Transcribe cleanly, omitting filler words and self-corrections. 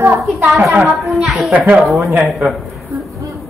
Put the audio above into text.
Kok kita aja nggak punya itu? Kita nggak punya itu.